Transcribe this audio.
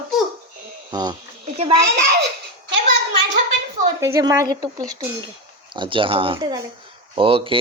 हां. त्याच्या मागे हे बघ, माझा पण फोन. त्याच्या मागे 2 + 2 लिहिलं. अच्छा, हां. उलटं झालं. ओके.